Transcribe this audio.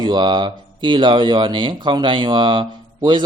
ရွာ၊ကေလာရွာနှင့် ခေါင်တိုင်ရွာ၊ ပွဲစ